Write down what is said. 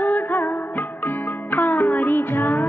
तुझा पारिजात.